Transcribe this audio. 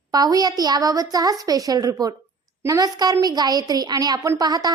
पाहूयात याबाबतचा हा स्पेशल रिपोर्ट. नमस्कार, मी गायत्री आणि आपण पाहत आहात.